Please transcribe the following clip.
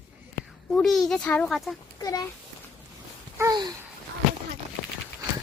우리 이제 자러 가자. 그래. 아.